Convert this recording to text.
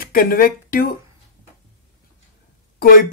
Convective.